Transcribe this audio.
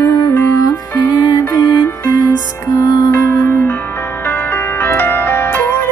Of heaven has come.